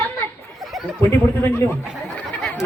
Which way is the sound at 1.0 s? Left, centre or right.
Left.